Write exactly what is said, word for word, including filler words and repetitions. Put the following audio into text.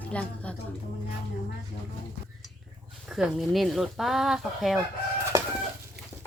ล้างคัก ต้มตัวมันยาวเนี่ยมากเดี๋ยวลง เครื่องเน้นๆรสป้าผักแพรว